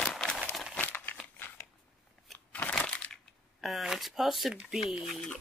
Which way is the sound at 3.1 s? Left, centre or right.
Centre.